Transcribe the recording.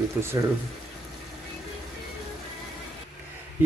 To serve.